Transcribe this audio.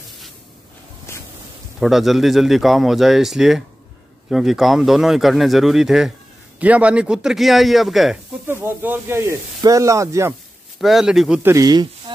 थोड़ा जल्दी जल्दी काम हो जाए इसलिए, क्योंकि काम दोनों ही करने जरूरी थे। किया बानी कुतर किया आई है अब क्या? कुत्ते बहुत जोर किया ये। पहला जिया पहलड़ी कुतरी।